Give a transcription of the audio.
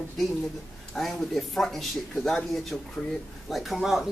D, nigga. I ain't with that frontin' shit, cause I be at your crib. Like, come out, nigga.